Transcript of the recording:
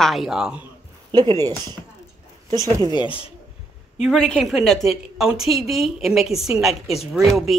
Hi, y'all. Look at this. Just look at this. You really can't put nothing on TV and make it seem like it's real big.